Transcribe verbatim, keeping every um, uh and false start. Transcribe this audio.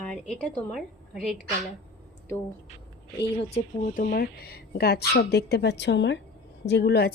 আর এটা তোমার red colour. তো এই হচ্ছে পুরো তোমার গাছ সব দেখতে পাচ্ছ আমার যেগুলো আছে।